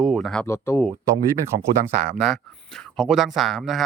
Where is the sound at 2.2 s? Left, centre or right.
Centre.